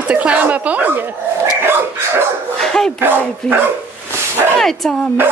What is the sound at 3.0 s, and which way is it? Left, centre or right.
Speech, right.